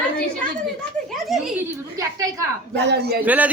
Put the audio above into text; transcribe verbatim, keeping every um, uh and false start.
একটাই খা। ফেলে।